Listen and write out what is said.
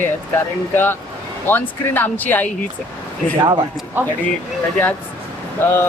आहेत, कारण का ऑन स्क्रीन आमची आई हीच आहे. क्या बात. आणि त्याची आज.